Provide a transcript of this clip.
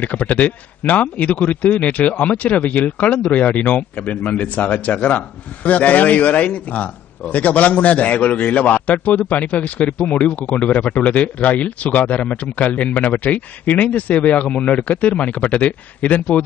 எடுக்கப்பட்டது. நாம் இது குறித்து நேற்று அமைச்சரவையில் கலந்துரையாடினோம். කැබිනට් මණ්ඩලෙත් සාකච්ඡා කරා. දැන් ඒවා ඉවරයිනේ ඉතින්. ඒක බලංගු නෑ දැන්. ඒගොල්ලෝ ගිහිල්ලා தற்போது பணி பகிஷ்கரிப்பு முடிவுக்கு கொண்டுவரப்பட்டுள்ளது. ரயில், சுகாதாரம் மற்றும் கல்வி என்பனவற்றை இணைந்த சேவையாக முன்னெடுக்க தீர்மானிக்கப்பட்டது. இதன்போது.